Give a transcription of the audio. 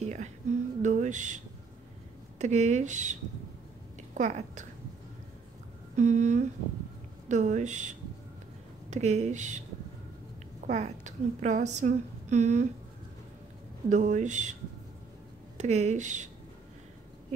Aqui, ó. 1, 2, 3 e 4. 1, 2, 3, 4. No próximo, 1, 2, 3.